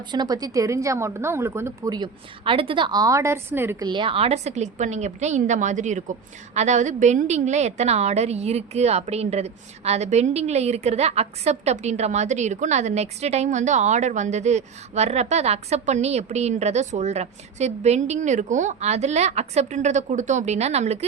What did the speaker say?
ஆப்ஷனை பற்றி தெரிஞ்சால் மட்டும்தான் உங்களுக்கு வந்து புரியும். அடுத்தது ஆர்டர்ஸ்னு இருக்கு இல்லையா, ஆர்டர்ஸை கிளிக் பண்ணிங்க அப்படின்னா இந்த மாதிரி இருக்கும். அதாவது பெண்டிங்கில் எத்தனை ஆர்டர் இருக்குது அப்படின்றது, அது பெண்டிங்கில் இருக்கிறத அக்செப்ட் அப்படின்ற மாதிரி இருக்கும். நான் அது நெக்ஸ்ட் டைம் வந்து ஆர்டர் வந்தது வர்றப்ப அதை அக்செப்ட் பண்ணி எப்படின்றத சொல்கிறேன். ஸோ இது பெண்டிங்னு இருக்கும், அதில் அக்செப்ட்ன்றதை கொடுத்தோம் அப்படின்னா நம்மளுக்கு.